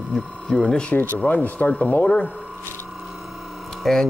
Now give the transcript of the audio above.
You initiate the run, you start the motor, and